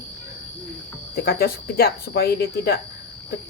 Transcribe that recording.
Kita kacau sekejap supaya dia tidak pecah.